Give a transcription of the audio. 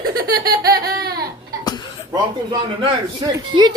Broncos on tonight at 6. You're